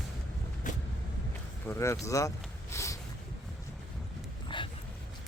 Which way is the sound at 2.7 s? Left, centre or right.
Centre.